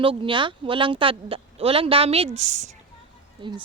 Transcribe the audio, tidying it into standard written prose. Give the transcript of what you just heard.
Niya, walang damage.